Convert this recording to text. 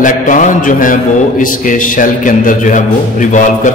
Electron जो है वो इसके शेल के अंदर जो है वो रिवॉल्व।